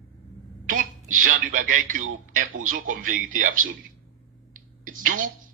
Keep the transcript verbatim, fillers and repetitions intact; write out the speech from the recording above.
Tout jan de bagay ke yo enpoze w kòm verite absoli. D'où.